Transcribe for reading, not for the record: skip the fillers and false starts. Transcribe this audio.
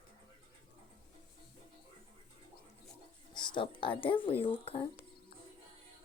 Стоп, а де вилка?